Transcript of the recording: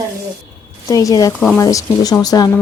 তো এই যে দেখো আমাদের কিন্তু সমস্ত রান্না।